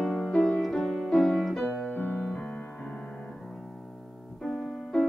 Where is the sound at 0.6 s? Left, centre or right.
Centre.